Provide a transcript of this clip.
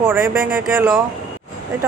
পরে ভেঙে গেল। এটা।